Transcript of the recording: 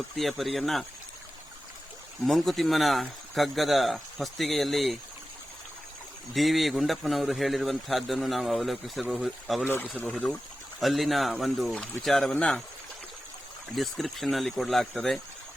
ಭಕ್ತಿಯ ಪರಿಯನ್ನ ಮಂಕುತಿಮ್ಮನ ಕಗ್ಗದ ಹೊಸ್ತಿಗೆಯಲ್ಲಿ ಡಿ.ವಿ. ಗುಂಡಪ್ಪನವರು ಹೇಳಿರುವಂತಹದ್ದನ್ನು ನಾವು ಅವಲೋಕಿಸಬಹುದು. ಅಲ್ಲಿನ ಒಂದು ವಿಚಾರವನ್ನ ಡಿಸ್ಕ್ರಿಪ್ಷನ್ನಲ್ಲಿ ಕೊಡಲಾಗ್ತದೆ.